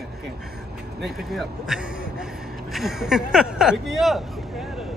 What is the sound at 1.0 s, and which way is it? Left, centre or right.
Speech, centre.